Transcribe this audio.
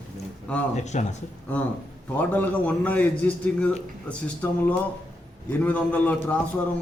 ఎక్స్ట్రానా sir? టోటల్గా ఉన్న existing సిస్టంలో 800 ట్రాన్స్ఫార్మర్.